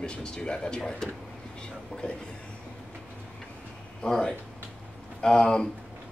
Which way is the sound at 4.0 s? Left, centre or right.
Centre.